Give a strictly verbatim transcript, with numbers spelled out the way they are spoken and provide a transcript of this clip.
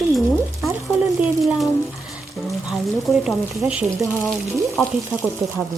নুন আর হলুদ দিয়ে দিলাম এবং ভালো করে টমেটোটা সেদ্ধ হওয়া অবধি অপেক্ষা করতে থাকবো।